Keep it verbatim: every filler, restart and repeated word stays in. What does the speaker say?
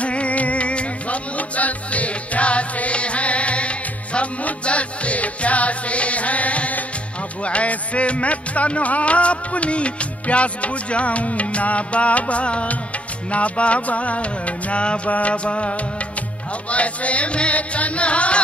हैं, सब मुद्दत से प्यासे हैं, सब मुद्दत से प्यासे हैं। अब ऐसे मैं तन्हा अपनी प्यास बुझाऊं ना बाबा, ना बाबा, ना बाबा। अब ऐसे में तन्हा।